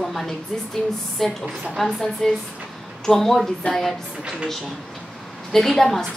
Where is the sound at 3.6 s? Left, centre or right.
Left.